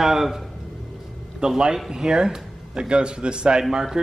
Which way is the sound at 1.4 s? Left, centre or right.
Centre.